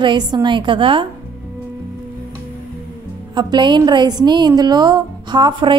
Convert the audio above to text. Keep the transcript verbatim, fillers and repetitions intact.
Rice ఉన్నాయి కదా, ఆ ప్లెయిన్ రైస్ని ఇందులో హాఫ్ రైస్.